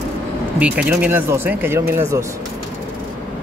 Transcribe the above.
Bien, cayeron bien las dos, ¿eh? Cayeron bien las dos.